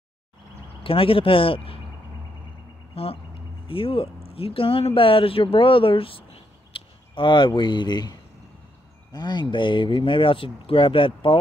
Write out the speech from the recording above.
Can I get a pet? Huh? You kind of bad as your brothers. All right, Weedy. Dang, baby. Maybe I should grab that paw.